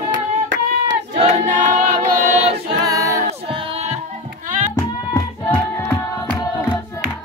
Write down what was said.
Jona waboshwa.